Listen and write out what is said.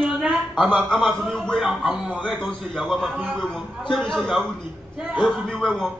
A máa fi mí wé àwọn ọ̀rẹ́ tó ń ṣe yahoo, a máa fi mí wé wọn. Ṣé mi ṣe yahoo ni? Ó fi mí wé wọn.